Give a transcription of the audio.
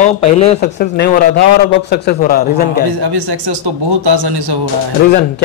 पहले सक्सेस नहीं हो रहा था और अब सक्सेस हो रहा है, रीजन क्या है? अभी सक्सेस तो बहुत आसानी से हो रहा है। रीजन क्या?